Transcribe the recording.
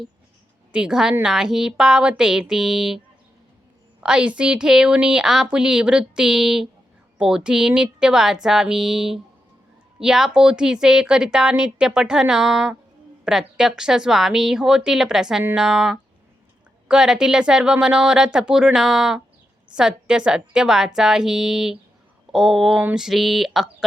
तिघांनाही पावते ती. ऐसी ठेवूनी आपुली वृत्ती, पोथी नित्य वाचावी. या पोथीचे करिता नित्य पठन, प्रत्यक्ष स्वामी होतील प्रसन्न. करतील सर्व मनोरथ पूर्ण, सत्य सत्य वाचाही. ओम श्री.